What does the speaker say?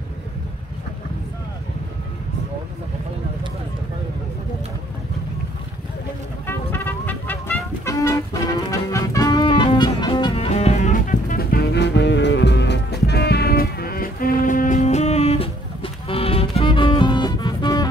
Por favor, nos acompañen a la casa de nuestro Padre.